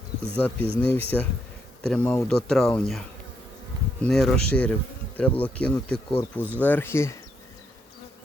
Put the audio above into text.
Запізнився, тримав до травня. Не розширив. Треба було кинути корпус зверху.